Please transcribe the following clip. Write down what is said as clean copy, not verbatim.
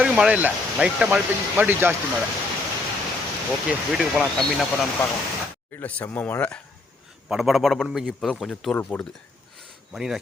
வரைக்கும் மழை இல்லை, லைட்டாக மழை பெஞ்சு மறுபடியும் ஜாஸ்தி மழை. ஓகே, வீட்டுக்கு போகலாம். தம்பி என்ன பண்ணான்னு பார்க்கலாம். வீட்டில் செம்ம மழை, படபட படபடன்னு பெஞ்சு இப்போ தான் கொஞ்சம் தூறல் போடுது. மணி நான்.